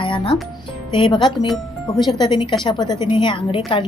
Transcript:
ना. तर हे बघा, तुम्ही बघू शकता त्यांनी कशा पद्धतीने हे आंगडे काढले.